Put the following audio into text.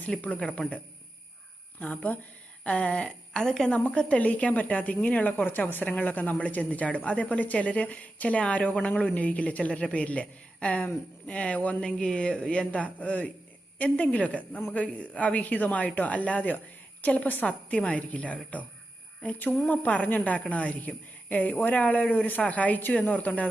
ഇപ്പോഴും കിടപ്പുണ്ട്. അപ്പോൾ അതൊക്കെ നമുക്ക് തെളിയിക്കാൻ പറ്റാത്ത ഇങ്ങനെയുള്ള കുറച്ച് അവസരങ്ങളിലൊക്കെ നമ്മൾ ചെന്ന് ചാടും. അതേപോലെ ചിലർ ചില ആരോപണങ്ങൾ ഉന്നയിക്കില്ലേ ചിലരുടെ പേരിൽ, ഒന്നെങ്കിൽ എന്തെങ്കിലുമൊക്കെ നമുക്ക് അവിഹിതമായിട്ടോ അല്ലാതെയോ, ചിലപ്പോൾ സത്യമായിരിക്കില്ല കേട്ടോ, ചുമ്മാ പറഞ്ഞുണ്ടാക്കണമായിരിക്കും. ഒരാളോട് ഒരു സഹായിച്ചു എന്നോർത്തുകൊണ്ട്.